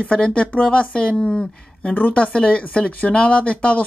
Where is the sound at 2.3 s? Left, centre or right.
Left.